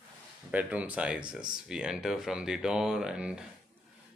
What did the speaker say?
Bedroom sizes. We enter from the door and